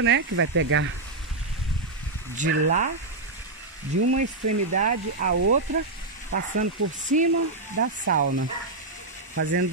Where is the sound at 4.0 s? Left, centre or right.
Right.